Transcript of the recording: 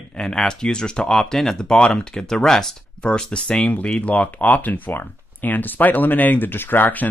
and asked users to opt in at the bottom to get the rest versus the same lead-locked opt-in form. And despite eliminating the distraction